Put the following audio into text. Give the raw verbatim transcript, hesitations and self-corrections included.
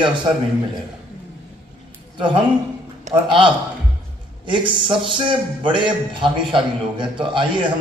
अवसर नहीं मिलेगा। तो हम और आप एक सबसे बड़े भाग्यशाली लोग हैं। तो आइए हम।